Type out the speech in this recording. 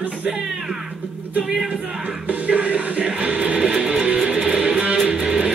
っしゃ。